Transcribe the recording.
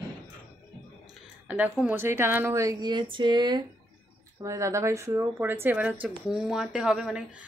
আর দেখো মশারি টানানো হয়ে গিয়েছে, তোমাদের দাদাভাই শুয়েও পড়েছে। এবার হচ্ছে ঘুমাতে হবে, মানে।